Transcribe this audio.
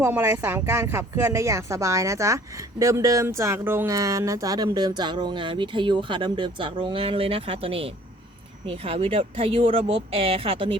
พวงมาลัยสามก้านขับเคลื่อนได้อย่างสบายนะจ๊ะ เดิมๆจากโรงงานนะจ๊ะ เดิมๆจากโรงงานวิทยุค่ะ เดิมๆจากโรงงานเลยนะคะ ตัวนี้ นี่ค่ะ วิทยุระบบแอร์ค่ะ ตัวนี้